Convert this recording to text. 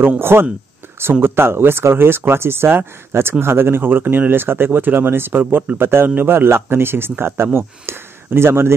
Rongkon Songgital, West Garo Hills, 31 ja 10 2022-on release ka·ataikoba Tura Municipal Board baita inoba lak 2 sanction ka·atamo. Uni ja·manode